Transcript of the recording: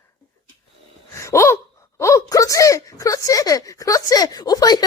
어! 어! 그렇지! 그렇지! 그렇지! 오빠.